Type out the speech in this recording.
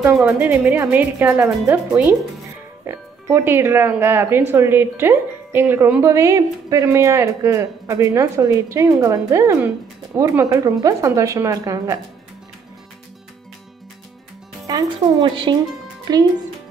ஒருத்தவங்க வந்து இதேமாரி அமெரிக்காவில் வந்து போய் போட்டியிடுறாங்க அப்படின்னு சொல்லிட்டு எங்களுக்கு ரொம்பவே பெருமையாக இருக்குது அப்படின்னா சொல்லிட்டு இவங்க வந்து ஊர் மக்கள் ரொம்ப சந்தோஷமாக இருக்காங்க. Thanks for வாட்சிங். ப்ளீஸ்.